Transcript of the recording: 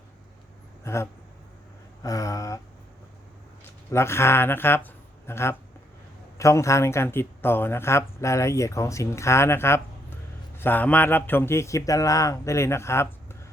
นะครับ ราคานะครับ ช่องทางในการติดต่อนะครับ รายละเอียดของสินค้านะครับ สามารถรับชมที่คลิปด้านล่างได้เลยนะครับ